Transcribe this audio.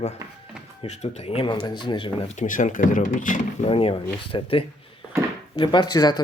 Już tutaj nie mam benzyny, żeby nawet mieszankę zrobić. No nie mam niestety. Wybaczcie za to.